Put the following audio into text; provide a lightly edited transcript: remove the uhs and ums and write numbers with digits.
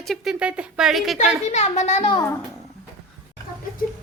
Chip ತಿಂತೈತೆ ಬಾಳಿಕೆ. ಅಮ್ಮ ನಾನು.